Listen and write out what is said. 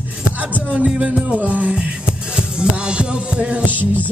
I don't even know why. My girlfriend, she's